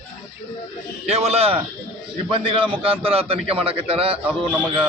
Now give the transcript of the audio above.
ಕೇವಲ ಸಿಬ್ಬಂದಿಗಳ ಮುಖಾಂತರ ತನಿಖೆ ಮಾಡಕತ್ತಾರ. ಅದು ನಮಗೆ.